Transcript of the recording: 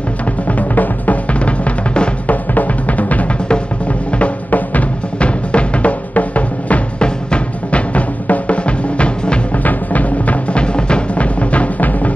(no speech)